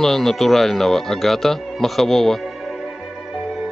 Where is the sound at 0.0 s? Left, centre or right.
Centre.